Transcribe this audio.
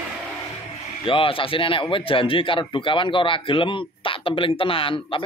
Yo, saksine nek wis janji karo dukawan kok ora gelem tak tempeling tenan. Tapi.